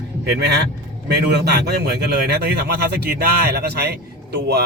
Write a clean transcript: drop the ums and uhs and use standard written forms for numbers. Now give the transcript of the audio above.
เห็นไหมฮะ เมนูต่างๆก็จะเหมือนกันเลยนะ ตรงนี้สามารถ touch screen ได้ แล้วก็ใช้ตัว